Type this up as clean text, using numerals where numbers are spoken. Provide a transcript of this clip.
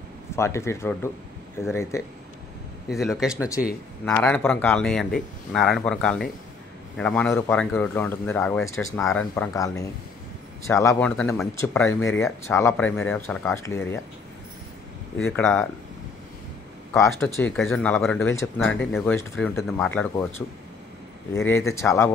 40 feet road ఎదురైతే. ఇది location వచ్చి నారాయణపురం కాలనీ అండి. నారాయణపురం కాలనీ నిడమానూరు పొరంకి రోడ్లో ఉంటుంది. రాఘవ ఎస్టేట్స్ నారాయణపురం కాలనీ చాలా బాగుంటుందండి. మంచి ప్రైమ్ ఏరియా, చాలా ప్రైమ్ ఏరియా, చాలా కాస్ట్లీ ఏరియా ఇది. ఇక్కడ కాస్ట్ వచ్చి గజం 42,000 చెప్తున్నారండి. నెగోషియేషన్ ఫ్రీ ఉంటుంది, మాట్లాడుకోవచ్చు. ఏరియా అయితే చాలా.